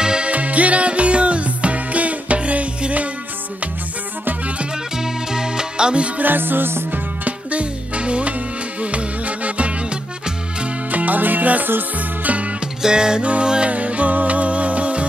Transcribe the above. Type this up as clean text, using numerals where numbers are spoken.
Quiera Dios que regreses a mis brazos de nuevo, a mis brazos de nuevo.